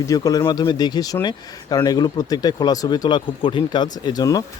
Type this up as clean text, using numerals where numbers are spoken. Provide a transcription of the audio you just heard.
Video কলের মাধ্যমে দেখে শুনে, কারণ এগুলো প্রত্যেকটাই খোলা ছবি তোলা খুব কঠিন কাজ, এজন্য।